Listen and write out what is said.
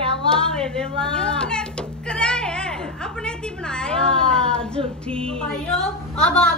वाह बेबे वाह। यो मैंने करा है, अपने ती बनाया है। हाँ, झूठी। तो भाइयों, अब आ